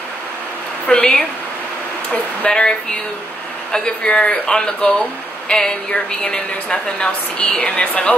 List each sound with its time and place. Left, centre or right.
0.8 s a woman's voice: left
2.4 s speech: centre
3.7 s a woman's voice: centre